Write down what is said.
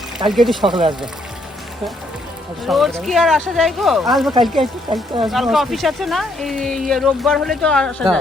কালকে একটু সকালে আসবে। রোজ কি আর আসা যায় গো? আসবো কালকে, আসবো, কালকে আসবো। কালকে অফিস আছে না? এই রোববার হলে তো আসা যায়।